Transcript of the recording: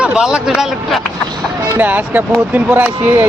ভালো লাগছে ডায়লগটা। না, আজকে বহুত দিন পর আইছি।